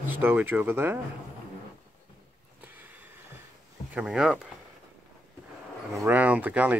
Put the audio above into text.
Stowage over there. Coming up and around the galley